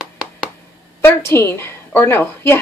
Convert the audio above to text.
13, or no, yeah,